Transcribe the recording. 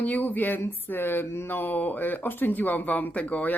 Więc no, oszczędziłam Wam tego, jak